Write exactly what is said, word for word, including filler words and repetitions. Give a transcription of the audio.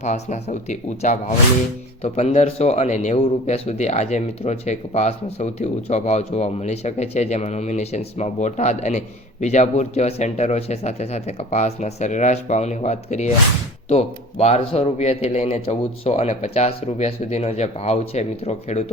કપાસના સૌથી ઊંચા ભાવની, તો પંદરસો અને નેવું રૂપિયા સુધી આજે મિત્રો છે કપાસનો સૌથી ઊંચો ભાવ જોવા મળી શકે છે, જેમાં નોમિનેશન્સમાં બોટાદ અને બીજાપુર જેવા સેન્ટરો છે. સાથે સાથે કપાસના સરેરાશ ભાવની વાત કરીએ તો બારસો રૂપિયાથી લઈને ચૌદસો અને પચાસ રૂપિયા સુધીનો જે ભાવ છે મિત્રો ખેડૂતો.